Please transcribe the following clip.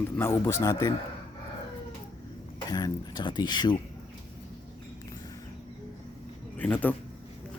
Naubos natin. Yan, at saka tissue. Okay na to.